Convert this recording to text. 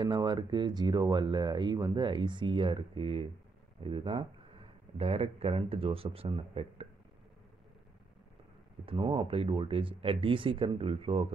என்னவா இருக்குது? ஜீரோவாக இல்லை, ஐ வந்து ஐசியாக இருக்குது. இதுதான் direct current Josephson effect. With no applied voltage, a DC current will flow.